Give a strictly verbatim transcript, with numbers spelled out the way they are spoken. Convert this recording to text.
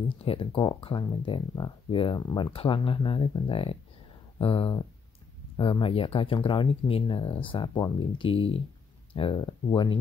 ធាក់ទឹកកកខ្លាំងមែនទែនបាទវាមិនខ្លាំងណាស់ណាទេប៉ុន្តែអឺមួយរយៈកាលចុងក្រោយនេះមានសារព័ត៌មានគេ warning។